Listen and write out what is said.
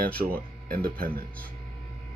Financial independence.